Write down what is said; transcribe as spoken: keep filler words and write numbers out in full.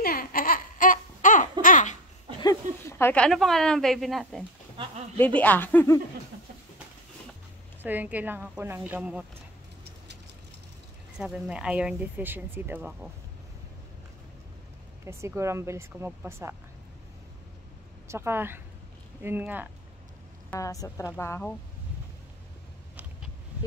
Na. Ah, ah, ah, ah, ah. Sabi ko, ano pangalan ng baby natin? Baby A. So yun, kailangan ko ng gamot. Sabi may iron deficiency daw ako. Kasi siguro ang bilis ko magpasa. Tsaka, yun nga, uh, sa trabaho.